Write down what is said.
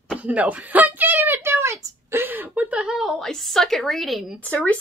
No, I can't even do it! What the hell? I suck at reading. So